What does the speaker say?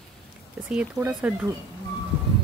जैसे ये थोड़ा सा।